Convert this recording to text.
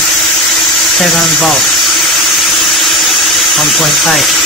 7 volts, 1.8.